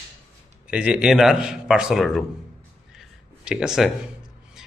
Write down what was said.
এই যে NR personal room, ঠিক আছে।